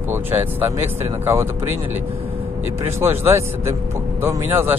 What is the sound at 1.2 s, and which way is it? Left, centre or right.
Speech, centre.